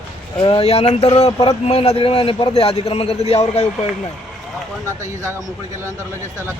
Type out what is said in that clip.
यानंतर परत महिना दीड महिन्याने परत हे अतिक्रमण करतील, यावर काही उपाय नाही. आपण आता ही जागा मोकळी केल्यानंतर लगेच त्याला.